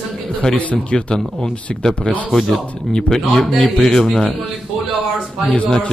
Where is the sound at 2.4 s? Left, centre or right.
Centre.